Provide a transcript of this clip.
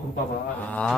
군밥알.